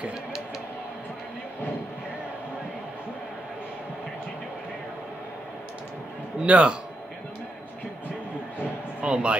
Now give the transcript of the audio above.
No. Oh my